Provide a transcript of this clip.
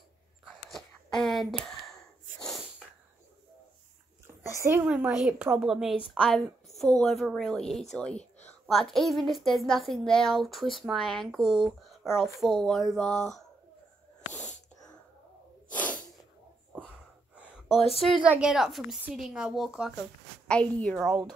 And the thing with my hip problem is I fall over really easily. Like, even if there's nothing there, I'll twist my ankle or I'll fall over. Or as soon as I get up from sitting, I walk like a 80-year-old.